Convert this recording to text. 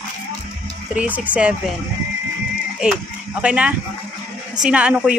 3, 6, 7, 8. Okay na? Kasi naano ko.